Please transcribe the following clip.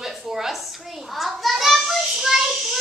Bit for us. Green. That was like.